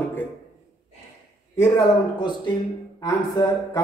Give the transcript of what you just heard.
இருக்கு. Irrelevant question answer.